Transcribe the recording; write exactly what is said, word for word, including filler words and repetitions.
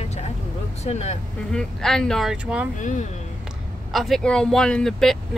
To Addenbrooke's, isn't it? Mm-hmm. And Norwich one. Mm. I think we're on one in the bit.